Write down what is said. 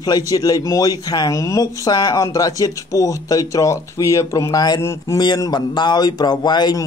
ផ្លូវជាតិលេខ1ខាងមុខផ្សារអន្តរជាតិឆ្ពោះទៅច្រកទ្វារព្រំដែនមានបណ្ដោយប្រវែង។